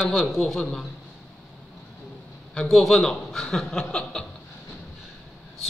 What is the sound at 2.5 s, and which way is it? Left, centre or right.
A man's voice, centre.